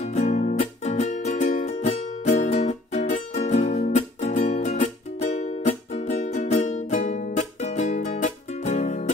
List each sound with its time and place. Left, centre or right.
0.0 s music: left